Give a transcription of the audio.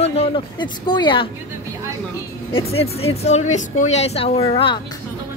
No. It's Kuya. You're the VIP. It's always Kuya is our rock.